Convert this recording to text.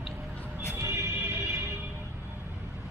(no speech)